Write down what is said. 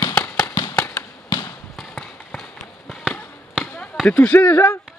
T'es touché déjà?